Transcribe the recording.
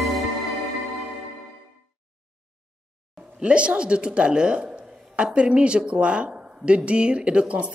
L'échange de tout à l'heure a permis, je crois, de dire et de constater.